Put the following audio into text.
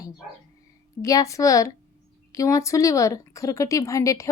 गॅसवर किंवा चुलीवर खरकटी भांडे.